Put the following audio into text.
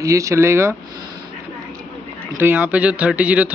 ये चलेगा। तो यहाँ पे जो 30